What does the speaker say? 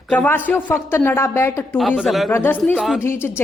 પ્રવાસીઓ ફક્ત નડાબેટ ટૂરિઝમ પ્રદર્શની સુધી જ.